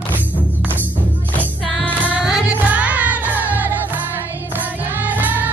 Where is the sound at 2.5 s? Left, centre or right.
Centre.